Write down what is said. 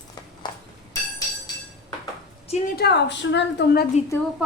চিনিটা অপশনাল, তোমরা দিতেও।